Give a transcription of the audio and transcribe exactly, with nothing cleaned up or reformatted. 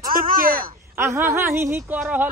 छुप के आ हाँ हाँ ही ही कर रहल।